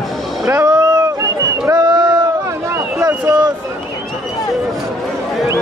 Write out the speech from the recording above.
¡Bravo! ¡Bravo! ¡Aplausos!